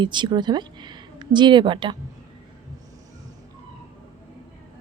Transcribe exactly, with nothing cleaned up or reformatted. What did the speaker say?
দিচ্ছি প্রথমে জিরে বাটা।